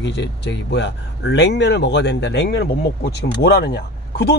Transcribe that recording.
이제 저기 뭐야, 냉면을 먹어야 되는데 냉면을 못 먹고 지금 뭘 하느냐. 그 돈.